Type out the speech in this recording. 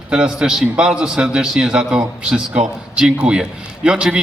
Teraz też im bardzo serdecznie za to wszystko dziękuję. I oczywiście.